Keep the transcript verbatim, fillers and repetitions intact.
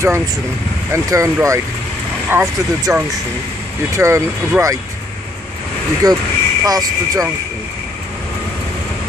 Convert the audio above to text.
Junction and turn right. After the junction, you turn right. You go past the junction.